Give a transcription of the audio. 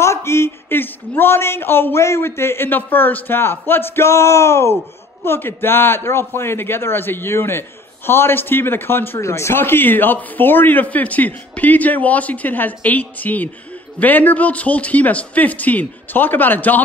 Kentucky is running away with it in the first half. Let's go. Look at that. They're all playing together as a unit. Hottest team in the country right now. Kentucky up 40-15. PJ Washington has 18. Vanderbilt's whole team has 15. Talk about a dominant.